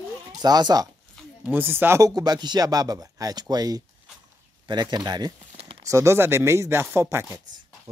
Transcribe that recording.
Sawa sawa. Msisahau kubakishia baba ba. Haya, chukua hii. Peleke ndani. So those are the maize. There are four packets.